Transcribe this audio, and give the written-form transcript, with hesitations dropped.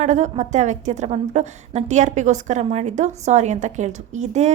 ಮಾಡೋದು, ಮತ್ತೆ ಆ ವ್ಯಕ್ತಿ ಹತ್ರ ಬಂದ್ಬಿಟ್ಟು ನಾನು TRPಗೋಸ್ಕರ ಮಾಡಿದ್ದು, ಸಾರಿ ಅಂತ ಕೇಳಿದ್ರು. ಇದೇ.